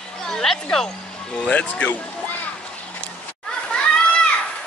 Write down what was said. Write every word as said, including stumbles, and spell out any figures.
Let's go. Let's go.